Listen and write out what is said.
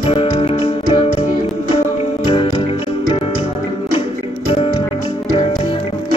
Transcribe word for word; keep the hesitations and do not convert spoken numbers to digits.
(no speech)